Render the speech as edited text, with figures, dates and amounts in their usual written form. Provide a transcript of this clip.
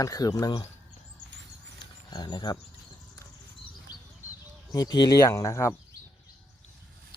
คืบหนึ่ง นะครับ มีพี่เลี้ยงนะครับ